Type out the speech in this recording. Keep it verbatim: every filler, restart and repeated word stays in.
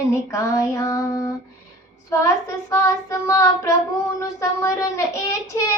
ને કાયા. શ્વાસ શ્વાસમાં પ્રભુનું સમરન એ છે.